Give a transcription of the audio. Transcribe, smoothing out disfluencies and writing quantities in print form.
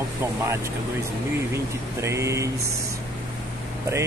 Automática 2023.